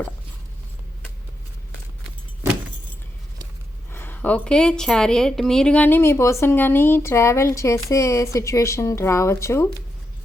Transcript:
Okay, chariot. మీరు కానీ మీ person కానీ ట్రావెల్ చేసే సిచ్యువేషన్ రావచ్చు.